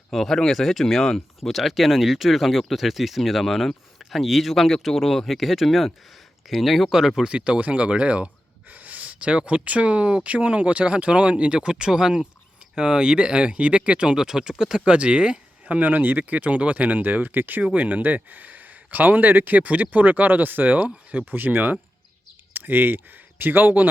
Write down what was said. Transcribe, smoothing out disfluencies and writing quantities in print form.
활용해서 해주면 뭐 짧게는 일주일 간격도 될 수 있습니다만은 한 2주 간격적으로 이렇게 해주면 굉장히 효과를 볼 수 있다고 생각을 해요. 제가 고추 키우는 거, 제가 저는 이제 고추 한 200개 정도 저쪽 끝에까지 하면은 200개 정도가 되는데요. 이렇게 키우고 있는데 가운데 이렇게 부직포를 깔아줬어요. 보시면 이 비가 오고